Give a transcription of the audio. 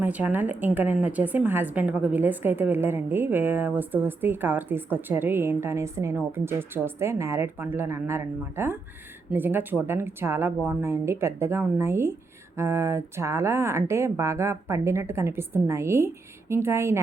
My channel. ఇంకా నిన్న వచ్చేసి మా హస్బెండ్ ఒక విలేజ్కి అయితే వెళ్ళారండి. వస్తూ వస్తూ ఈ కవర్ తీసుకొచ్చారు. ఏంటనేసి నేను ఓపెన్ చేసి చూస్తే నేరేడు పండ్లు అని అన్నారనమాట. నిజంగా చూడడానికి చాలా బాగున్నాయండి, పెద్దగా ఉన్నాయి, చాలా అంటే బాగా పండినట్టు కనిపిస్తున్నాయి. ఇంకా ఈ